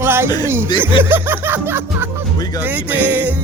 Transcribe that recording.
Lion eh. Uy, gagi, may.